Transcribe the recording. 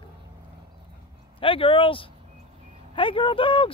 Hey, girls. Hey, girl dogs.